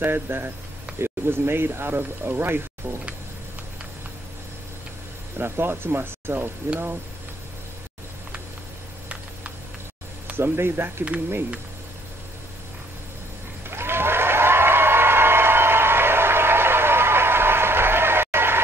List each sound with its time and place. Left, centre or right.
0.0 s speech: right
5.4 s speech: right
10.3 s speech: right
13.7 s a sound: right